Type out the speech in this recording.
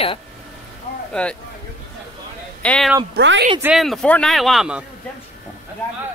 Yeah. And Brian's in the Fortnite Llama.